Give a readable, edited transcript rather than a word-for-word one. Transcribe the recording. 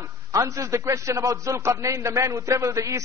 Answers the question about Zulqarnain, the man who traveled the east.